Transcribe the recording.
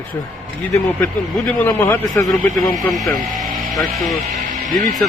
Що їдемо, будемо намагатися зробити вам контент. Так що дивіться.